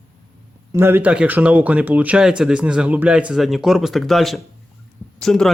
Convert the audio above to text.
Навіть так, якщо на око не виходить, десь не заглубляється задній корпус, так далі. Центральний.